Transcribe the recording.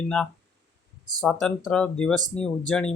ના સ્વાતંત્ર્ય દિવસની ઉજવણી.